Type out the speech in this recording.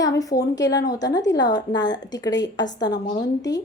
आम्ही फोन केला नव्हता ना तिला ना तिकडे असताना, म्हणून ती.